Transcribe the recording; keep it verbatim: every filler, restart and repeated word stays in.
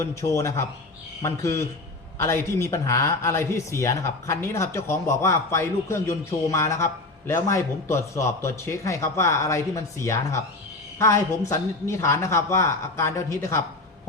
นต์โชว์นะครับ มันคืออะไรที่มีปัญหาอะไรที่เสียนะครับ คันนี้นะครับเจ้าของบอกว่าไฟรูปเครื่องยนต์โชว์มานะครับ แล้วไม่ให้ผมตรวจสอบตรวจเช็คให้ครับว่าอะไรที่มันเสียนะครับ ถ้าให้ผมสันนิษฐานนะครับว่าอาการยอดฮิตนะครับ